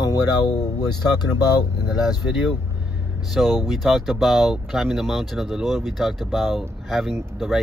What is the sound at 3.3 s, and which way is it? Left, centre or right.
Speech, centre.